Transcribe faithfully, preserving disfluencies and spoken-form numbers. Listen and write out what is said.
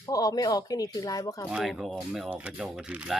พ่อออกไม่ออกที่นี่ถือหลายบ่ค่ะ ไม่ ปู่ พอออกไม่ออกพระเจ้าก็ถือหลาย